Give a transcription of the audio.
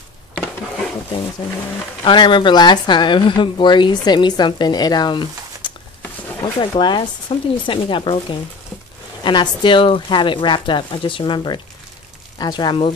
A couple things in here. Oh, and I remember last time, boy, you sent me something. It, what's that glass? Something you sent me got broken. And I still have it wrapped up. I just remembered after I moved.